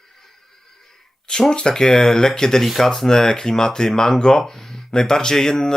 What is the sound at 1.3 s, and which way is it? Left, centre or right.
Speech, centre.